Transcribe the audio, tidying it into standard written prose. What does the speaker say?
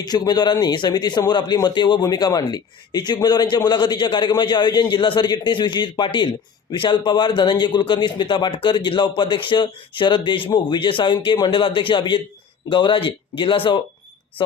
इच्छुक उमेदवारांनी समितीसमोर आपली मते व भूमिका मांडली. इच्छुक उमेदवारांच्या मुलाखतीच्या कार्यक्रमाचे आयोजन जिल्हा सरचिटणीस विश्वजित पाटील, विशाल पवार, धनंजय कुलकर्णी, स्मिता भाटकर, जिल्हा उपाध्यक्ष शरद देशमुख, विजय साळुंके, मंडल अध्यक्ष अभिजित गौराजे, जिल्हा.